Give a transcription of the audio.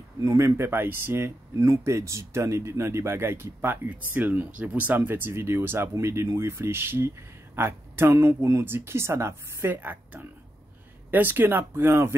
Nou menm pèp ayisyen, nou pèdi tan nan de bagay ki pa itil nou. Se pou sa m fè ti videyo sa pou m ede nou reflechi ak tan nou pou nou di kisa n ap fè ak tan nou. Èske n ap pran.